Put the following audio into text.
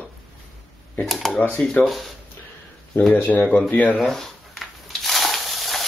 Este es el vasito. Lo voy a llenar con tierra.